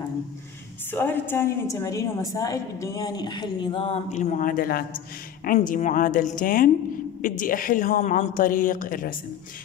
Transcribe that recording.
السؤال الثاني من تمارين ومسائل بده يعني أحل نظام المعادلات. عندي معادلتين بدي أحلهم عن طريق الرسم.